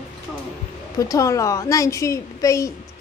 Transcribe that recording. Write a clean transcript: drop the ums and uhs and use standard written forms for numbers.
痛。不痛了，那你去被。